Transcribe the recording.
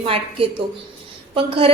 माठ घेतो. पण खरं.